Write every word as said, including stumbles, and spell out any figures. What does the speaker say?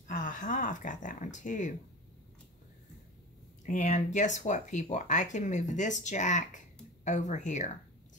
Aha, I've got that one too. And guess what, people? I can move this jack over here.